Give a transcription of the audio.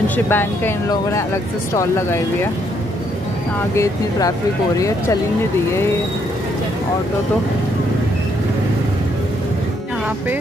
Friendship band का इन लोगों ने अलग से स्टॉल लगाई हुई है। आगे इतनी ट्रैफिक हो रही है, चल ही नहीं रही है ये ऑटो। तो यहाँ पे।